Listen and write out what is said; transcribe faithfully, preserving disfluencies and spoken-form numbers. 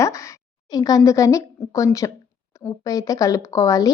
ఇంకా అందుకని కొంచెం ఉప్పు అయితే కలుపుకోవాలి.